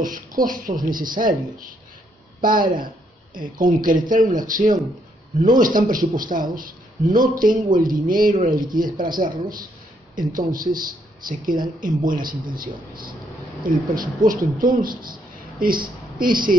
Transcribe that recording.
Los costos necesarios para concretar una acción no están presupuestados, no tengo el dinero, la liquidez para hacerlos, entonces se quedan en buenas intenciones. El presupuesto entonces es ese